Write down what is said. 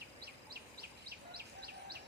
(no speech)